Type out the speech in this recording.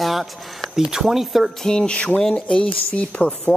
At the 2013 Schwinn AC Performance.